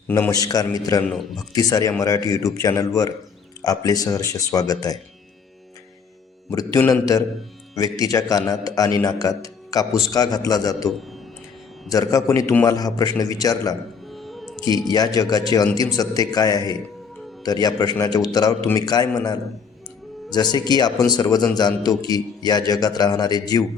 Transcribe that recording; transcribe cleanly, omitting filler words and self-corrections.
नमस्कार मित्रांनो, भक्तिसार या मराठी यूट्यूब चॅनलवर आपले सहर्ष स्वागत आहे. मृत्यूनंतर व्यक्तीच्या कानात आणि नाकात कापूस का घातला जातो? जर का कोणी तुम्हाला हा प्रश्न विचारला की या जगाचे अंतिम सत्य काय आहे, तर या प्रश्नाच्या उत्तरावर तुम्ही काय म्हणाल? जसे की आपण सर्वजण जाणतो की या जगात राहणारे जीव.